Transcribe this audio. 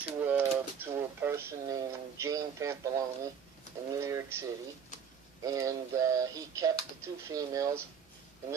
To a person named Jane Pampalone in New York City, and he kept the two females. And